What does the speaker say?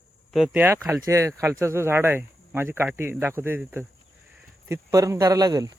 तर त्या खालचं जो झाड आहे, माझी काठी दाखवते तिथं, तिथपर्यंत करायला लागेल.